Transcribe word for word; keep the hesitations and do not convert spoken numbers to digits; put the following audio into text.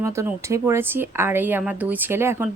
মতন উঠে পড়েছি। আর এই আমার দুই ছেলে এখন।